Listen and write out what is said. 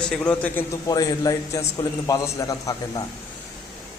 সেগুলোতে কিন্তু পরে হেডলাইট চেঞ্জ করলে কিন্তু বাজাজ লেখা থাকে না।